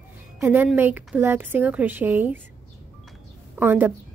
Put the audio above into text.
And then make black single crochets on the